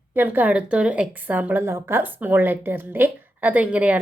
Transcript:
നമുക്ക് അടുത്തൊരു എക്സാമ്പിൾ നോക്കാം സ്മോൾ ലെറ്ററിന്റെ. അതെങ്ങനെയാണ്?